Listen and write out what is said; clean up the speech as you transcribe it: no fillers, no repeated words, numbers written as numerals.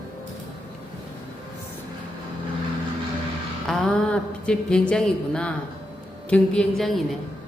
아, 저 비행장이구나. 경비행장이네.